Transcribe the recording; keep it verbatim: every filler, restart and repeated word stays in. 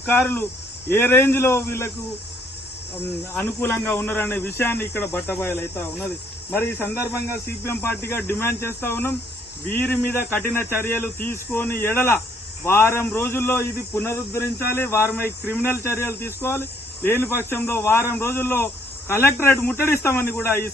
అధికారులు ఏ రేంజ్ లో వీళ్లకు ఉమ్, అనుకూలంగా ఉన్నారనే విషయాన్ని ఇక్కడ బట్టబయలైతా ఉన్నది. మరి ఈ సందర్భంగా సిపిఎం పార్టీగా డిమాండ్ చేస్తా ఉన్నాం, వీరి మీద కఠిన చర్యలు తీసుకొని ఎడల వారం రోజుల్లో ఇది పునరుద్ధరించాలి, వారిపై క్రిమినల్ చర్యలు తీసుకోవాలి. లేని పక్షంలో వారం రోజుల్లో కలెక్టరేట్ ముట్టడిస్తామని కూడా ఈ.